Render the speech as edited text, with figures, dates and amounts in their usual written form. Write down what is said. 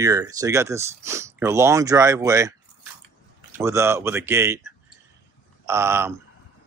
Here. So you got this long driveway with a gate.